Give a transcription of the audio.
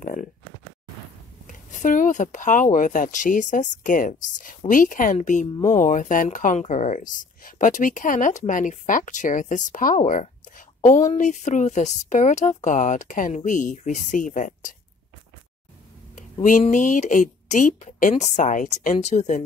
Through the power that Jesus gives, we can be more than conquerors, but we cannot manufacture this power. Only through the Spirit of God can we receive it. We need a deep insight into the